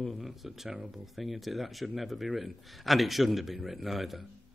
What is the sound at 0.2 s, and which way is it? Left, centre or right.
A man's voice, centre.